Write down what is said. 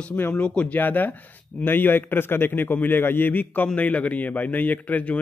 उसमें हम लोग को ज़्यादा नई एक्ट्रेस का देखने को मिलेगा। ये भी कम नहीं लग रही है भाई, नई एक्ट्रेस जो।